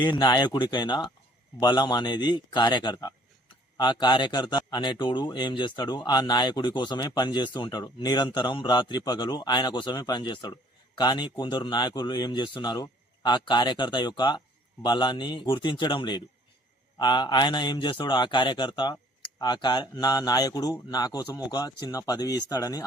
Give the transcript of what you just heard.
ఏ నాయకుడికైనా బలం అనేది కార్యకర్త. ఆ కార్యకర్త అనేటోడు ఏం చేస్తాడు? ఆ నాయకుడి కోసమే పనిచేస్తూ ఉంటాడు. నిరంతరం రాత్రి పగలు ఆయన కోసమే పనిచేస్తాడు. కానీ కొందరు నాయకులు ఏం చేస్తున్నారు? ఆ కార్యకర్త యొక్క బలాన్ని గుర్తించడం లేదు. ఆయన ఏం చేస్తాడు? ఆ కార్యకర్త నా నాయకుడు నా కోసం ఒక చిన్న పదవి ఇస్తాడని.